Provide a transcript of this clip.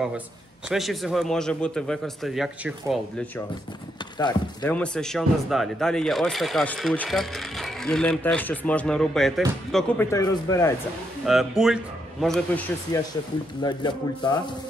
Швидше всього може бути використано як чехол для чогось. Так, дивимося, що в нас далі. Далі є ось така штучка, і ним теж щось можна робити. Хто купить, той розбереться. Пульт, може, тут щось є ще пульт для пульта.